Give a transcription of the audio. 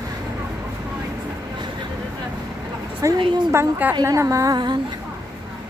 Ayun yung bangka na naman.